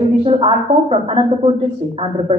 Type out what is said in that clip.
Traditional art form from Anantapur district, Andhra Pradesh.